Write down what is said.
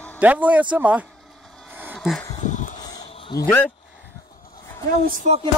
Definitely a semi. You good? That was fucking